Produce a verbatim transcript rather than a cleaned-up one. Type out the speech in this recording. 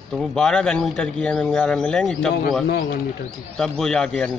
तो वो बारह घन मीटर की एम एम ग्यारह मिलेंगी तब वो नौ घन मीटर की तब वो जाके अंदर।